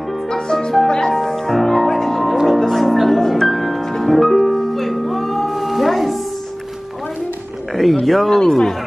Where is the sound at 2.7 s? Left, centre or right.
Centre.